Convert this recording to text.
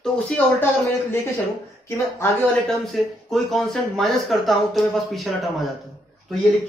तो उसी का उल्टा अगर मैं लेके चलूं कि मैं आगे वाले टर्म से कोई कांस्टेंट माइनस करता हूं तो मेरे पास पीछे वाला टर्म आ जाता है। तो ये लिख।